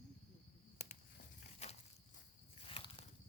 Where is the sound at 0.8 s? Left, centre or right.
Left.